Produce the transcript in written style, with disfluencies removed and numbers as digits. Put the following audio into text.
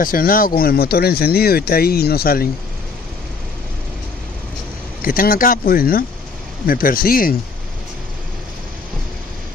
Estacionado con el motor encendido y está ahí y no salen. Que están acá, pues, ¿no? Me persiguen.